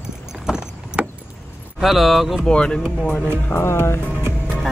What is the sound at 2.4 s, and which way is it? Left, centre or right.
Speech, centre.